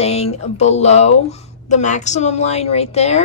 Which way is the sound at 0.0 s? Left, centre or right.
Centre.